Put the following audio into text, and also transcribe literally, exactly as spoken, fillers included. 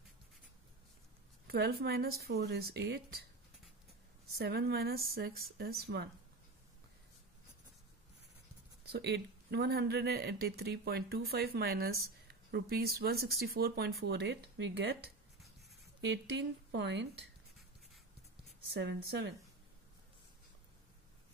twelve minus four is eight, seven minus six is one. So eight, one hundred eighty-three point two five minus rupees one sixty-four point four eight, we get eighteen point seven seven.